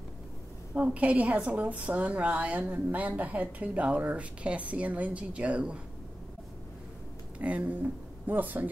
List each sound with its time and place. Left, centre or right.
0.7 s a woman's voice: centre
7.3 s speech: right